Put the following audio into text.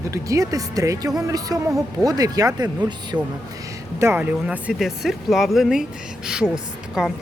Будуть діяти з 3.07 по 9.07. Далі у нас іде сир плавлений шостка.